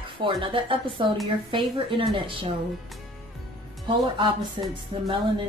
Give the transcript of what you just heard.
For another episode of your favorite internet show, Polar Opposites, the Melanin